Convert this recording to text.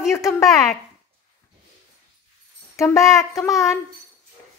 You come back. Come back, come on.